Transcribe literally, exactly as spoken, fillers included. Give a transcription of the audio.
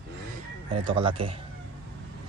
Ganito kalaki.